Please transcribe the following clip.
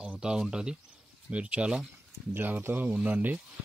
అవుతూ ఉంటుంది. మీరు చాలా జాగ్రత్తగా ఉండండి.